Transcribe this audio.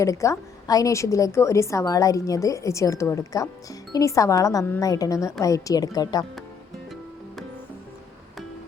എടുക്കുക. അതിനുശേഷം ഇതിലേക്ക് ഒരു സവാള അരിഞ്ഞത് ചേർത്ത് കൊടുക്കാം. ഇനി സവാള നന്നായിട്ട് തന്നെ ഒന്ന് വഴറ്റിയെടുക്കുക കേട്ടോ.